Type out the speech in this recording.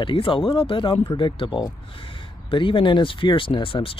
He's a little bit unpredictable, but even in his fierceness, I'm